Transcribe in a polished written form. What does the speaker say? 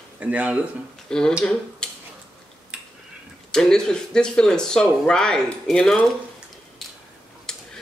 And then this one. Mm-hmm. And this feeling so right, you know?